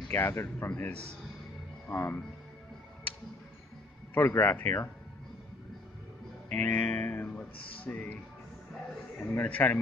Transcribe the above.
Gathered from his photograph here. And let's see. I'm going to try to